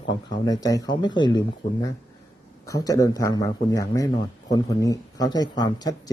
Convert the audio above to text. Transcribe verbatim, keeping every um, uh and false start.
ของเขาในใจเขาไม่เคยลืมคุณนะ เขาจะเดินทางมาคุณอย่างแน่นอน คนคนนี้เขาใช้ความชัดเจ